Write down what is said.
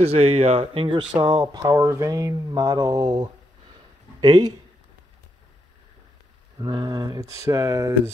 This is a Ingersoll Powervane Model A. And then it says